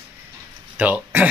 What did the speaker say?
तो।